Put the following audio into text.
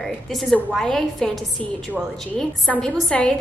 This is a YA fantasy duology. Some people say